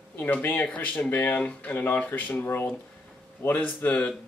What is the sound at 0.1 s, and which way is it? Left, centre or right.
Speech, left.